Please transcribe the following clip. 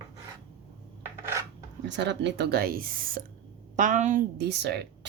Ang sarap nito, guys. Pang dessert.